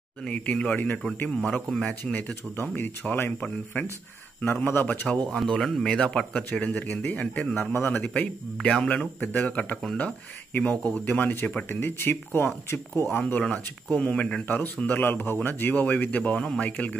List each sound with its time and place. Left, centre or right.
0.2 s speech: centre
1.3 s speech: centre
2.6 s speech: left
5.0 s speech: centre
5.4 s speech: centre; by 7.5 s left
7.7 s speech: left
8.0 s speech: left
8.5 s speech: centre
11.7 s speech: left
13.4 s speech: centre